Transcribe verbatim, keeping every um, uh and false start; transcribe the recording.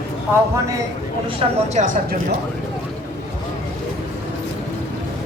আহ্বানে অনুষ্ঠান মঞ্চে আসার জন্য।